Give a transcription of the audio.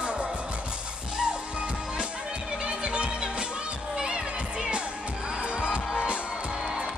How many of you guys are going to the Puyallup Fair this year?